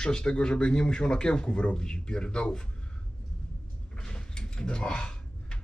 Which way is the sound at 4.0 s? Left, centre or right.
Centre.